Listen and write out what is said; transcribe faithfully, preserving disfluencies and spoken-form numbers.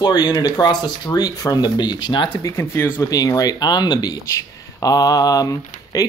Floor unit across the street from the beach, not to be confused with being right on the beach. Um,